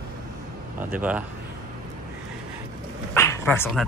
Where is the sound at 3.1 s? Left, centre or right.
Centre.